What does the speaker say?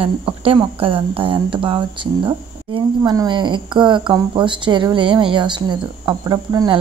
ఒకటే మొక్క అదంతా ఎంత బాగా వచ్చిందో. దీనికి మనం ఎక్కువ కంపోస్ట్ ఎరువులు ఏం వేయవసరం లేదు. అప్పుడప్పుడు నెల.